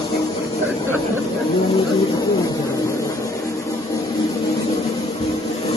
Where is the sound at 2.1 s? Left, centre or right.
Centre.